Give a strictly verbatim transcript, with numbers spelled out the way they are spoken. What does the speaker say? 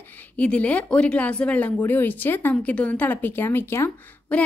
ഇതിൽ ഒരു ഗ്ലാസ് വെള്ളം കൂടി ഒഴിച്ച് നമുക്കിതൊന്ന് തിളപ്പിക്കാൻ വെക്കാം. ഒരു